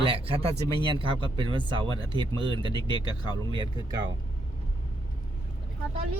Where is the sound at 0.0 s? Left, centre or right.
Right.